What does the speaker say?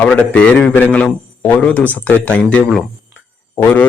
അവരുടെ പേര് വിവരങ്ങളും ഓരോ ദിവസത്തെ ടൈം ടേബിളും ഓരോ